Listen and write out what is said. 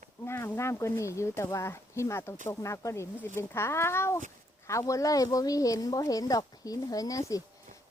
งามงามกว่านี้อยู่แต่ว่าหิมะตกตกหนักกว่านี้มันสิเป็นขาวขาวหมดเลยบ่มีเห็นบ่เห็นดอกหินเหินจังสิ